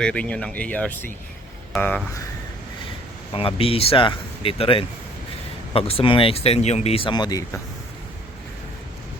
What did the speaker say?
Renew ng ARC. Mga visa dito rin. Pag gusto mo extend yung visa mo dito.